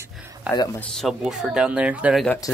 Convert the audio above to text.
I got my subwoofer down there that I got today.